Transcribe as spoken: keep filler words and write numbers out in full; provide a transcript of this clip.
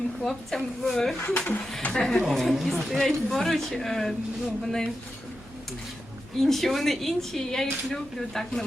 Хлопцям, е, які стоять поруч, е, ну, вони інші, вони інші, я їх люблю. Так, ми.